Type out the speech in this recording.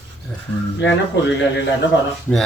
แล่นนำก้นเหลือๆๆเนาะพ่อเนาะ แม